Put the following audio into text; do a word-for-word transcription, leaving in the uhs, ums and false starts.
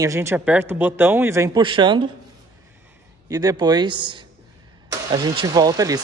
A gente aperta o botão e vem puxando e depois a gente volta ali.